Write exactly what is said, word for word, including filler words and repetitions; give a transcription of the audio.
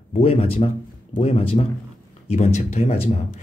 뭐의 마지막? 뭐의 마지막? 이번 챕터의 마지막.